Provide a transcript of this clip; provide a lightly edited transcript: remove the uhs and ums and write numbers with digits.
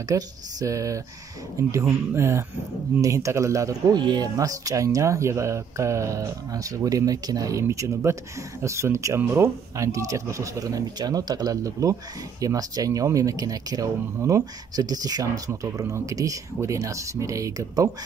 ሀገር እንዲሁም እነዚህን ጠቅላላ አድርጎ የማስጫኛ ወደ መኪና የሚጭኑበት እሱን ጨምሮ አንድ እንጨት በ3 ብር ነው የሚጫነው። ጠቅለል ብሎ የማስጫኛውም የመኪና ኪራዩም ሆኖ 6500 ብር ነው እንግዲህ ወደ ናስስ ሜዳ የገባው።